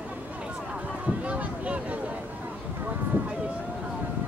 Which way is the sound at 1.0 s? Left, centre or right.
Right.